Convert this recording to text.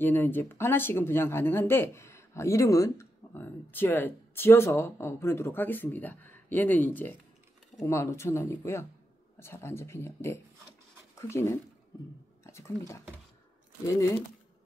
얘는 이제 하나씩은 분양 가능한데 이름은 지어서 보내도록 하겠습니다. 얘는 이제 55,000원이고요. 잘 안 잡히네요. 네. 크기는 아주 큽니다. 얘는